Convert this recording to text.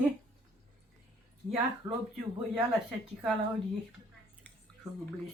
Я хлопців боялася, тікала від їх, щоб були.